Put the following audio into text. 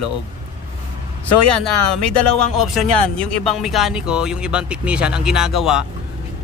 Loob. So yan, may dalawang option yan. Yung ibang mekaniko, yung ibang technician, ang ginagawa,